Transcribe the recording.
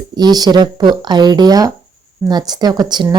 ఈ syrup idea నచ్చితే ఒక చిన్న